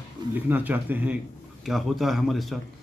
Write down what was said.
लिखना चाहते हैं क्या होता है हमारे साथ।